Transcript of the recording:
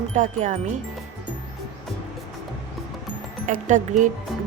আমটাকে আমি একটা গ্রেট।